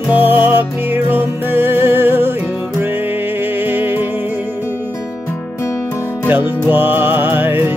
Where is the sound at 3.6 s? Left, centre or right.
Right.